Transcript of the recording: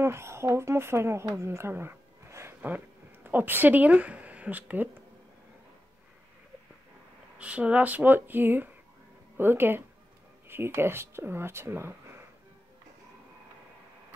Hold my phone or holding the camera. Right. Obsidian, that's good. So that's what you will get if you guessed the right amount.